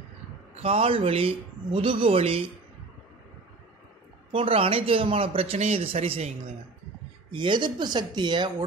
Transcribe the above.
கால் வலி, முதுகு வலி போன்ற அனைத்து விதமான பிரச்சனையும் இது சரி செய்யுங்குதுங்க. எதிர்ப்பு சக்தியை.